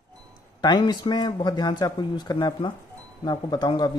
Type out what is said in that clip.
Time इसमें बहुत ध्यान से आपको यूज़ करना है अपना, मैं आपको बताऊंगा अभी।